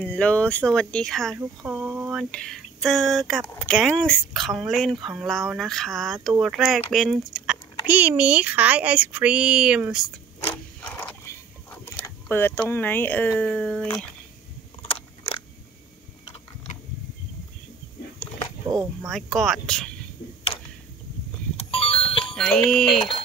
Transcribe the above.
โลสวัสดีค่ะทุกคน เจอกับแก๊งของเล่นของเรานะคะ ตัวแรกเป็น พี่หมีขายไอศครีม เปิดตรงไหนเอ่ย โอ้ my god นี่